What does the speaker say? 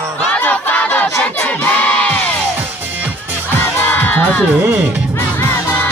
다시.